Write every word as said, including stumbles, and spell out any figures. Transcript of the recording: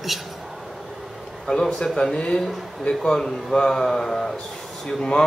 Inch'Allah. Alors cette année, l'école va sûrement.